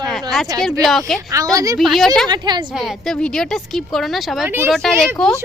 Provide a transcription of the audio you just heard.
হ্যাঁ, আজকের ব্লগে আমাদের ভিডিওটা মাঠে আসবে। হ্যাঁ, তো ভিডিওটা স্কিপ করো না, সবাই পুরোটা দেখো।